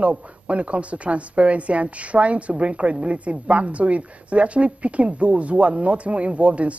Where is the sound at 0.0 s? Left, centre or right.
Right.